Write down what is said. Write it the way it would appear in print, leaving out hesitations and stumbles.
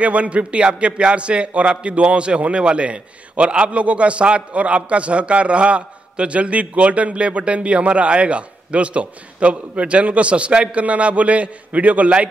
150 आपके प्यार से और आपकी दुआओं से होने वाले हैं और आप लोगों का साथ और आपका सहकार रहा तो जल्दी golden play button भी हमारा आएगा दोस्तों। तो चैनल को सब्सक्राइब करना ना भूलें, वीडियो को लाइक।